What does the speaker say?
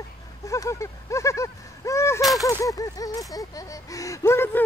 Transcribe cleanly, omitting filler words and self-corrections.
Look at this.